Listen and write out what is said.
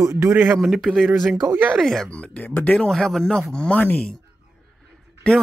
Do they have manipulators in gold? Yeah, they have, but they don't have enough money. They don't.